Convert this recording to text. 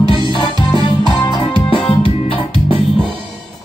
(no speech)